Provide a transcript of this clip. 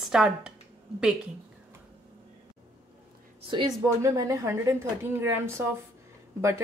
Start baking. So इस bowl में मैंने 113 grams of butter.